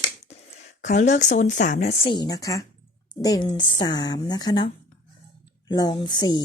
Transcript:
ขอเลือกโซน 3 และ 4 นะคะ เด่น 3 นะคะเนาะ ลอง 4